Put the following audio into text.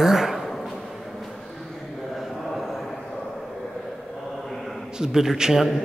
This is Bitter